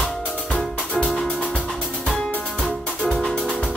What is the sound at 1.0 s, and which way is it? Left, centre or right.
Music, centre.